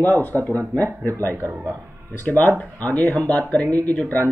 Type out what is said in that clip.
उसका तुरंत मैं रिप्लाई करूँगा। इसके बाद आगे हम बात करेंगे कि जो